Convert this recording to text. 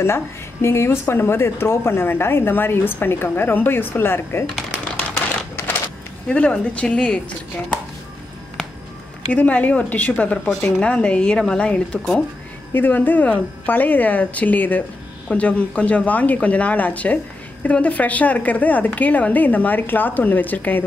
நீங்கள் யூஸ் பண்ணும்போது த்ரோ பண்ண வேண்டாம், இந்த மாதிரி யூஸ் பண்ணிக்கோங்க, ரொம்ப யூஸ்ஃபுல்லாக இருக்குது. இதில் வந்து சில்லி வச்சுருக்கேன். இது மேலேயும் ஒரு டிஷ்யூ பேப்பர் போட்டிங்கன்னா அந்த ஈரமெல்லாம் இழுத்துக்கும். இது வந்து பழைய சில்லி, இது கொஞ்சம் கொஞ்சம் வாங்கி கொஞ்ச நாள் ஆச்சு. இது வந்து ஃப்ரெஷ்ஷாக இருக்கிறது. அது கீழே வந்து இந்த மாதிரி கிளாத் ஒன்று வச்சுருக்கேன். இது.